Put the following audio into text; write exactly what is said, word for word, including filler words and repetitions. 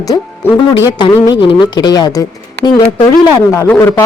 உங்களுடைய தனிமை இனிமே கிடையாது. நீங்க தொழிலா இருந்தாலும் ஒரு.